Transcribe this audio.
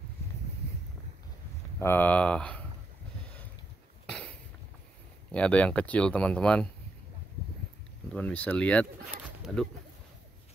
Ini ada yang kecil teman-teman. Teman-teman bisa lihat. Aduh.